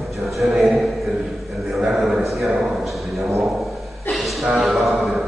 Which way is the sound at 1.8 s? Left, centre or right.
Centre.